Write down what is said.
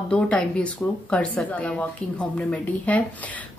दो टाइम भी इसको कर सकते हैं। Working home remedy है।